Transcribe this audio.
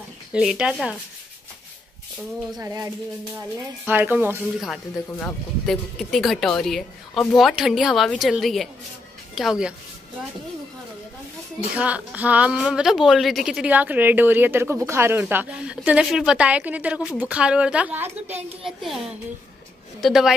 लेटा था। ओ 8:30 भी बजने वाले हैं। बाहर का मौसम दिखाते हैं, देखो मैं आपको, देखो कितनी घटा हो रही है और बहुत ठंडी हवा भी चल रही है। क्या हो गया? रात में बुखार हो गया था। दिखा। हाँ मैं तो बोल रही थी कि तेरी आँख रेड हो रही है, तेरे को बुखार हो रहा था। तूने फिर बताया कि नहीं तेरे को बुखार हो रहा था? रात को टेंशन लेते हैं फिर। तो दवाई।